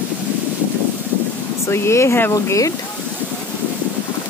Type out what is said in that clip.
सो ये है वो गेट।